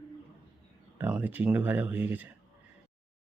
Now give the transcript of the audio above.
তা আমাদের চিংড়ি ভাজা হয়ে গেছে।